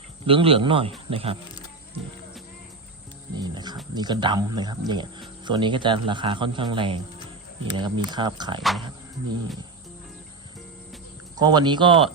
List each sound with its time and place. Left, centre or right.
0.3 s speech: centre
3.3 s music: centre
3.9 s speech: centre
11.3 s speech: centre